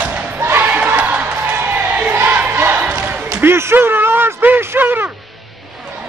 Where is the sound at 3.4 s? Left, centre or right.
Right.